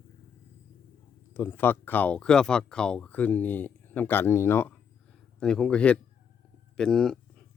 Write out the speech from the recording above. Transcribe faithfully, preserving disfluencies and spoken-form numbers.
ต้นฟักเข่าเครือฟักเข่าก็ขึ้นนี่น้ำกันนี่เนาะ อันนี้ผมก็เฮ็ด เป็น